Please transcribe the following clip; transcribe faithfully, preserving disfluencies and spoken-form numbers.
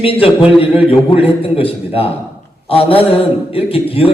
시민적 권리를 요구를 했던 것입니다. 아, 나는 이렇게 기여